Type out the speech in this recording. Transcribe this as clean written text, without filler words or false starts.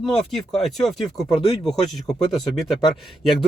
Одну автівку, а цю автівку продають, бо хочуть купити собі тепер як.